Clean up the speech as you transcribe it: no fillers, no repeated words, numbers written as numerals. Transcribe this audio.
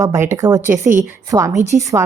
బయటకు వచ్చేసి స్వామీజీ.